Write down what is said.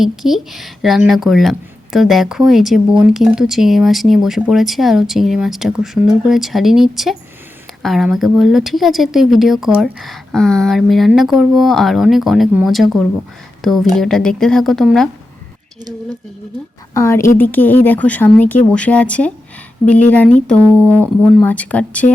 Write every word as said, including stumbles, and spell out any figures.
কী রান্না করলাম। তো দেখো, এই যে বোন কিন্তু চিংড়ি মাছ নিয়ে বসে পড়েছে, আর ও চিংড়ি মাছটা খুব সুন্দর করে ছাড়িয়ে নিচ্ছে। আর আমাকে বললো, ঠিক আছে তুই ভিডিও কর, আর আমি রান্না করব আর অনেক অনেক মজা করব। তো ভিডিওটা দেখতে থাকো তোমরা। আর এদিকে এই দেখো সামনে কে বসে আছে, বিল্লি রানী। তো বোন মাছ কাটছে।